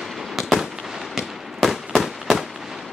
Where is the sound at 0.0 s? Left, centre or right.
Centre.